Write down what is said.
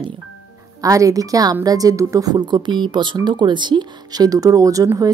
আর এদিকে আমরা যে দুটো ফুলকপি পছন্দ করেছি সেই দুটোর ওজন হয়েছে।